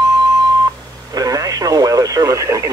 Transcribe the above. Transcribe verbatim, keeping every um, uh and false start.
The National Weather Service and